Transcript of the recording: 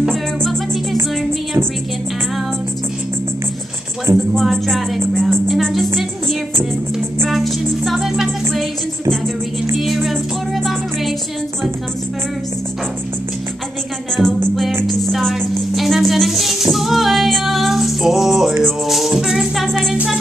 What my teachers learned me, I'm freaking out. What's the quadratic route? And I'm just sitting here flipping fractions, solving math equations, Pythagorean theorem, order of operations, what comes first? I think I know where to start, and I'm gonna think FOIL. FOIL. First outside inside.